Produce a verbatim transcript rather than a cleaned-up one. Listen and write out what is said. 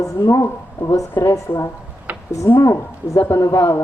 Знов воскресла, знов запанувала.